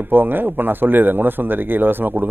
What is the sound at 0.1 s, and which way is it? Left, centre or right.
A man's voice, right.